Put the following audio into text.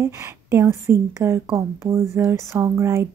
তেওঁ singer, composer, song writer.